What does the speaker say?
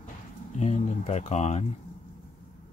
And then back on.